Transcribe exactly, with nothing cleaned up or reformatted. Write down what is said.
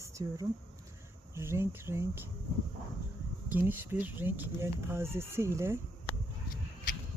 İstiyorum. Renk renk, geniş bir renk yelpazesi ile.